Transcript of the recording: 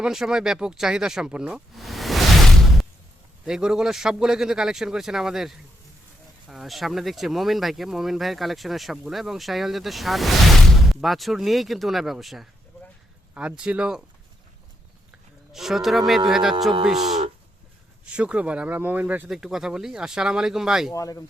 বর্তমান সময় ব্যাপক চাহিদা সম্পন্ন। এই গরুগুলো সবগুলো কিন্তু কালেকশন করেছেন আমাদের সামনে দেখছি মমিন ভাইকে। মমিন ভাইয়ের কালেকশনের সবগুলো এবং শাহিওয়াল জাতের সার বাছুর নিয়েই কিন্তু ওনার ব্যবসা। আজ ছিল 17 মে 2024 শুক্রবার। আমরা মমিন ভাইয়ের সাথে একটু কথা বলি। আসসালামু আলাইকুম ভাই। ওয়ালাইকুম।